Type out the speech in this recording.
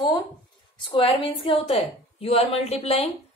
4 square means क्या होता है? You are multiplying.